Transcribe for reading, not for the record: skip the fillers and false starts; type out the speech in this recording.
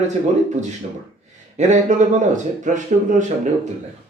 রয়েছে গণিত 25 নম্বর। এখানে 1 নম্বর বলা হয়েছে প্রশ্নগুলোর সামনে উত্তর লেখো।